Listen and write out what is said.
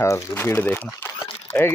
और भीड़ देखना।